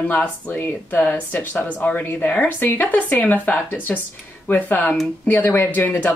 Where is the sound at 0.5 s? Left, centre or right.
Left.